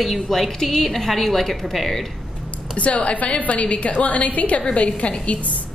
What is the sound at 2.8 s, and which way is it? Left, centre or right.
A woman's voice, left.